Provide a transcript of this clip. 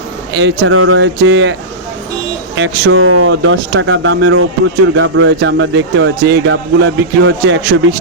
এছাড়াও রয়েছে 110 টাকা দামেরও প্রচুর গাব রয়েছে, আমরা দেখতে পাচ্ছি। এই গাবগুলা বিক্রি হচ্ছে 120।